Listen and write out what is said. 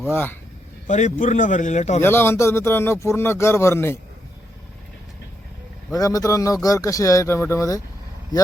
वा. परिपूर्ण भरलेलं टोमॅटो. याला म्हणतात मित्रांनो पूर्ण गर भरणे. बघा मित्रांनो, गर कशी आहे टोमॅटोमध्ये. या.